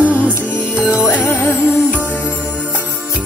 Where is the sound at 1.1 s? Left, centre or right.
Left.